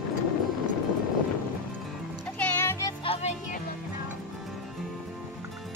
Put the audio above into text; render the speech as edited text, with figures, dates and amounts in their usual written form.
Okay, I'm just over here looking out.